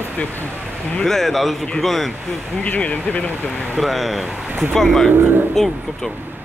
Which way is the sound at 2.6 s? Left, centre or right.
Left.